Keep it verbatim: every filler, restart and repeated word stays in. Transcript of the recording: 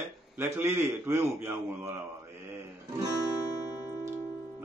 လက်ကလေးတွေအတွင်းကိုပြန်ဝင်သွားတာပါပဲ။